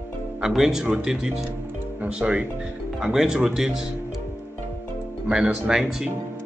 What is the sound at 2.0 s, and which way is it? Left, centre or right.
Speech, right.